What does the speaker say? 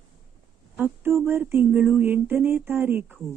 October ತಿಂಗಳು 8ನೇ ತಾರೀಖು.